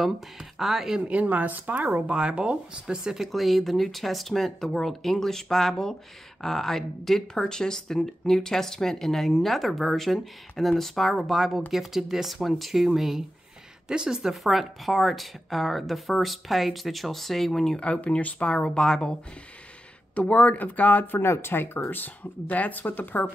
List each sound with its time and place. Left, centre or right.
0.0 s speech: centre
0.9 s speech: right
2.0 s speech: right
3.3 s speech: centre
17.7 s speech: left
20.2 s speech: left
21.2 s speech: left
21.9 s speech: left